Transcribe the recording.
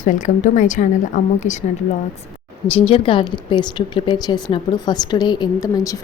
Welcome to my channel Ammu Kitchen and Vlogs. Ginger garlic paste prepare చేసినప్పుడు first day ఎంత మంచి